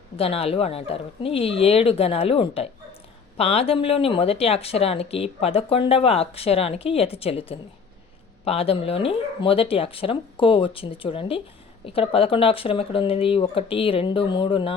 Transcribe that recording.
గణాలు అని అంటారు వీటిని. ఈ 7 గణాలు ఉంటాయి. పాదంలోని మొదటి అక్షరానికి 11వ అక్షరానికి యతి చెల్లుతుంది. పాదంలోని మొదటి అక్షరం కో వచ్చింది చూడండి. ఇక్కడ 11వ అక్షరం ఎక్కడ ఉంది? 1 2 3.